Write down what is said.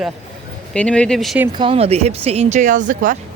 Benim evde bir şeyim kalmadı. Hepsi ince yazlık var.